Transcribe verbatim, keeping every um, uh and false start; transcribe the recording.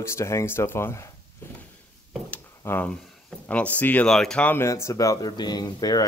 To hang stuff on. Um, I don't see a lot of comments about there being bear